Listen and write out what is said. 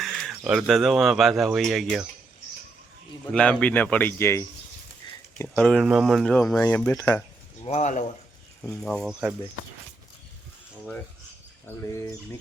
અડધા તો પાછા હોઈ ગયા, લાંબીને પડી ગયા ઈ. અરવિંદ મામન જો અમે અહીંયા બેઠા. માવા લેવા. માવો ખાઈ બે. હવે આગળ.